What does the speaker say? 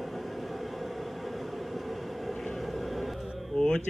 འོ།